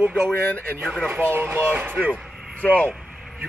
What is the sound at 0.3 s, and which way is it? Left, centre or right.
Speech, left.